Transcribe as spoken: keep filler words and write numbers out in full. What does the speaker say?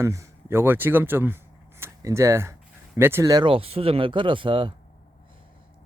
요걸 지금 좀 이제 며칠 내로 수정을 걸어서.